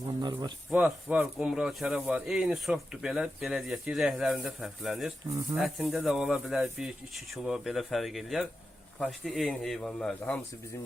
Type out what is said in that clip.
Heyvanlar var. Var, var, qumral kərə var. Eyni sortdur belə deyək ki, rənglərində fərqlənir. Ətində də ola bilər 1-2 kilo belə fərq eləyər. Paşti eyni heyvanlardır. Hamısı bizim.